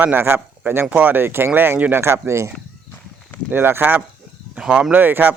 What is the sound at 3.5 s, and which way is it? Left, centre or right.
Speech, right.